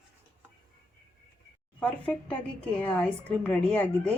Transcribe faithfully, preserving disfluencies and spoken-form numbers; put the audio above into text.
ಪರ್ಫೆಕ್ಟಾಗಿ K ice cream ರೆಡಿಯಾಗಿದೆ.